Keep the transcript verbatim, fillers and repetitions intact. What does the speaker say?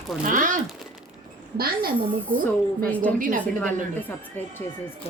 బాగుందమ్మా ముగ్గు. So first time చూసిన వాళ్ళు ఉంటే సబ్స్క్రైబ్ చేసేసుకోండి.